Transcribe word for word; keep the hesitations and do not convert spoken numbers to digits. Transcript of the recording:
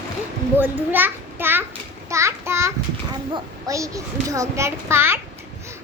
বন্ধুরা, টা টাটা। ওই ঝগড়ার পার্ট।